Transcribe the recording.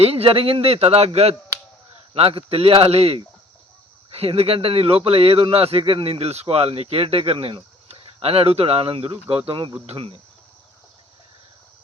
ఏం జరిగింది తథాగత్, నాకు తెలియాలి, ఎందుకంటే నీ లోపల ఏదున్నా సీక్రెట్ నేను తెలుసుకోవాలి, నీ కేర్ టేకర్ నేను అని అడుగుతాడు ఆనందుడు గౌతమ బుద్ధుణ్ణి.